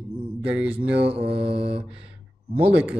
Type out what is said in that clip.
There is no molecule.